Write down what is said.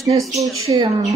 Случаи.